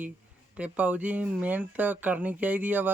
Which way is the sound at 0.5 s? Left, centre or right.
Centre.